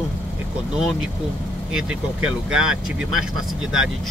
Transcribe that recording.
Econômico, entra em qualquer lugar, tive mais facilidade de